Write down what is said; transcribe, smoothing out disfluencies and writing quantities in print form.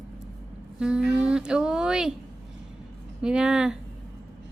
อุ้ย นี่นะ